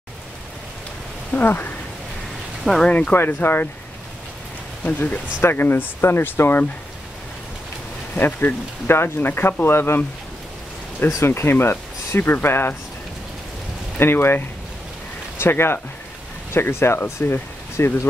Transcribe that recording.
Well, it's not raining quite as hard. I just got stuck in this thunderstorm. After dodging a couple of them, this one came up super fast. Anyway, check this out. Let's see if this works.